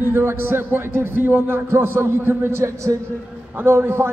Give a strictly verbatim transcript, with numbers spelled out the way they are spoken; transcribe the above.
Either accept what he did for you on that cross or you can reject him and only find.